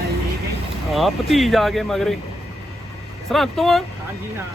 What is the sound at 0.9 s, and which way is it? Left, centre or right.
Speech, centre.